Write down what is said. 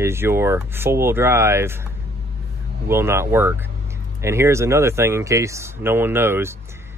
Is your four-wheel drive will not work. And here's another thing in case no one knows.